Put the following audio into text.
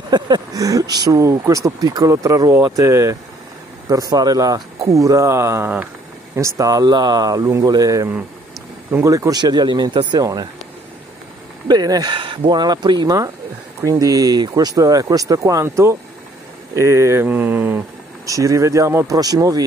su questo piccolo tre ruote per fare la cura in stalla lungo le corsie di alimentazione. Bene, buona la prima, quindi questo è quanto e ci rivediamo al prossimo video.